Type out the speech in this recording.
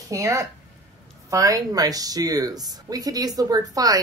Can't find my shoes. We could use the word find.